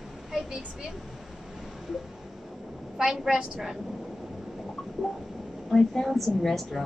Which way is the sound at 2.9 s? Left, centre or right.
Centre.